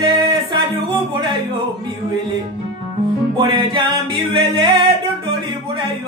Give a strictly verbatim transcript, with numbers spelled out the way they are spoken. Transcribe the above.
Sajugu bɔrɛ yo mi wele, bɔrɛ jan bi wele, dondoli bɔrɛ yo.